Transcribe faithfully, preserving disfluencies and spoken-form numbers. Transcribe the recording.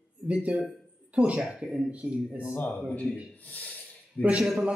Bhí tú cóiseach in chill is Raibh sibh dul.